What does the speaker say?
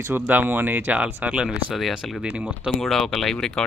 చూద్దాము అని చాలాసార్లు అనిపిస్తుంది. అసలు దీన్ని మొత్తం కూడా ఒక లైవ్ రికార్డ్.